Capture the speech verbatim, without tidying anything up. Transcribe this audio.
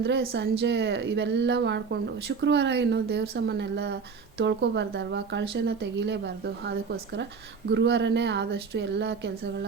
ಅಂದರೆ ಸಂಜೆ ಇವೆಲ್ಲ ಮಾಡಿಕೊಂಡು ಶುಕ್ರವಾರ ಏನು ದೇವ್ರ ಸಾಮಾನೆಲ್ಲ ತೊಳ್ಕೊಬಾರ್ದಲ್ವ, ಕಳಶನ ತೆಗಿಲೇಬಾರ್ದು. ಅದಕ್ಕೋಸ್ಕರ ಗುರುವಾರನೇ ಆದಷ್ಟು ಎಲ್ಲ ಕೆಲಸಗಳನ್ನ.